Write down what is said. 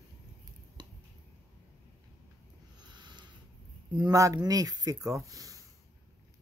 Magnifico.